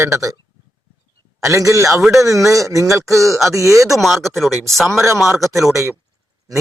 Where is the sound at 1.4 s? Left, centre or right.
Right.